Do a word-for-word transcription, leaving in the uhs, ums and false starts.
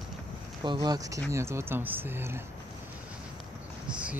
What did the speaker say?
Палатки нет, вот там стояли.